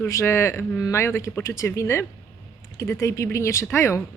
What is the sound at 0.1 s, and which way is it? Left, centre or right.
Speech, left.